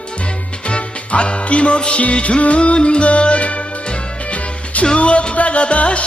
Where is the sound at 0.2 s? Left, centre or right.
Left.